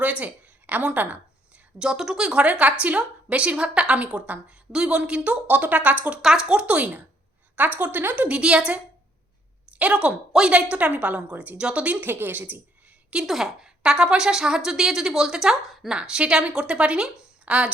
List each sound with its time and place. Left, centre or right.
0.0 s a woman's voice: right
1.8 s a woman's voice: centre; by 6.1 s right
6.2 s a woman's voice: centre; by 8.3 s right
8.3 s a woman's voice: centre
11.9 s a woman's voice: right
13.2 s a woman's voice: centre